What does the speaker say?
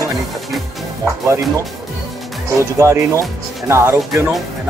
એની તકલીફ, મોંઘવારીનો, રોજગારીનો, એના આરોગ્યનો, એના